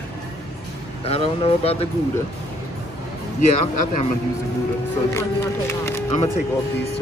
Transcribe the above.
I don't know about the Gouda. Yeah, I think I'm going to use the Gouda. So Which ones you going to take off? I'm going to take off these two.